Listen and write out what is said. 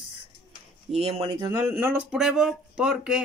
Y bien bonitos. No los pruebo porque